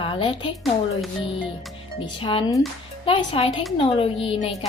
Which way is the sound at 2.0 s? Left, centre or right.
Centre.